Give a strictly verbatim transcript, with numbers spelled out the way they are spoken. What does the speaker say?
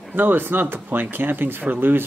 No, it's not the point. Camping's for losers.